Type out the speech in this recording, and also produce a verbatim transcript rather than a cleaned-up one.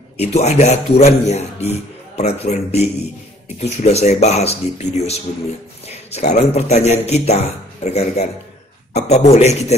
Itu ada aturannya di peraturan B I. Itu sudah saya bahas di video sebelumnya. Sekarang pertanyaan kita, rekan-rekan, apa boleh kita